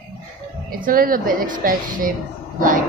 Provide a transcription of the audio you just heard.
It's a little bit expensive, like.